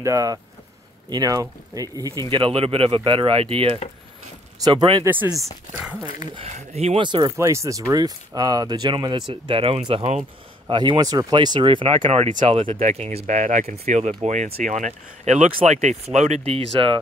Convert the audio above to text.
You know, he can get a little bit of a better idea. So Brent, this is, he wants to replace this roof. The gentleman that owns the home, he wants to replace the roof, and I can already tell that the decking is bad. I can feel the buoyancy on it. It looks like they floated these.